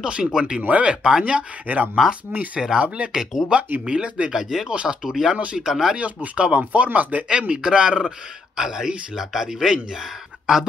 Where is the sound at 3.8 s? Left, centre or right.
Right.